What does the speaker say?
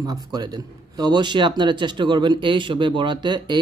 মাফ করে দেন। তো অবশ্যই আপনারা চেষ্টা করবেন এই শবে বরাতে এই।